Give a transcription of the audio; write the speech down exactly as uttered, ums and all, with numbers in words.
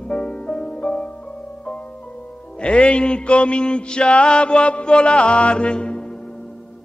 E incominciavo a volare.